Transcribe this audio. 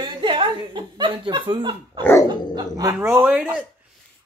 Dad? Bunch of food. Monroe ate it?